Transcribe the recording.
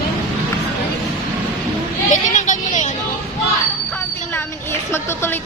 Be, tinanggal mo na yun, ano? Itong camping namin is magtutuloy.